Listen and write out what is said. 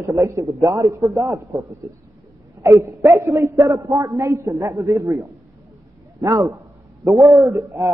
Relationship with God, it's for God's purposes. A specially set apart nation, that was Israel. Now, the word